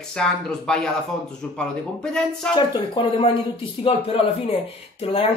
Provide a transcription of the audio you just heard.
Sandro sbaglia la font sul palo di competenza. Certo che quando ti mangi tutti sti gol, però alla fine te lo dai anche.